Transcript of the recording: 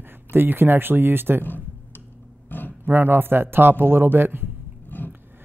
that you can actually use to round off that top a little bit.